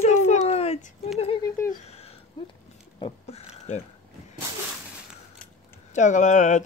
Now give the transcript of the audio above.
So much. What the heck is this? What? Oh, there. Chocolate!